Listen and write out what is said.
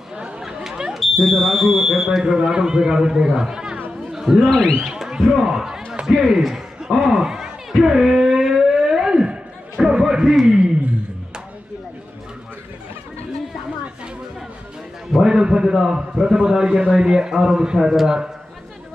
Shri Raghu M ನಾಯ್ಕರವರು ಆಗಮಿಸಬೇಕಾದ ಬೇಗ. Live draw game on Khel Kabaddi. Final ಪಂದ್ಯದ ಪ್ರಥಮ ದಾಳಿಯನ್ನ ಇಲ್ಲಿ ಆರಂಭಿಸ್ತಾ ಇದ್ದಾರೆ.